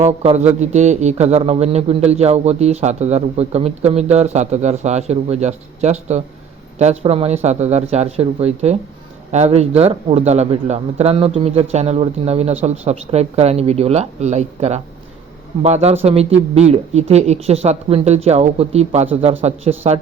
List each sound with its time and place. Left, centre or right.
0.0 s speech: right